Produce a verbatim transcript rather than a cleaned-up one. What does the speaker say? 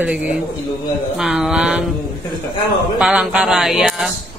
Lagi Malang, Palangkaraya.